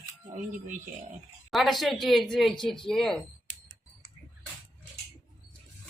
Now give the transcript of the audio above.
அழிஞ்சு போயிடுச்சு. வடை சட்டி எடுத்து வச்சிருச்சு.